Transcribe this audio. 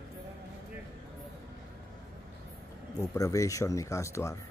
वो प्रवेश और निकास द्वार।